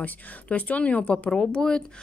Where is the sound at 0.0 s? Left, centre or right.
Left.